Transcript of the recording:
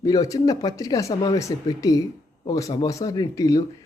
మీరు ఒక చిన్న పత్రికా సమావేశం పెట్టి ఒక సమోసా, రెండు టీలు.